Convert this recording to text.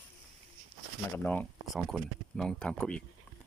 มากับน้องสองคนน้องทำกบอีก